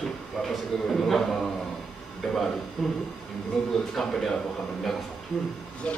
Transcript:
Waaw, parce que normalement débat bi, ñun bu doon bëgg a camper débat boo xam ne nekku fa.